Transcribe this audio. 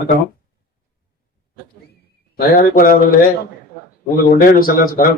வணக்கம். தயாரிப்பாளர் அவர்களே, உங்களுக்கு ஒன்றே ஒன்று சொல்ல.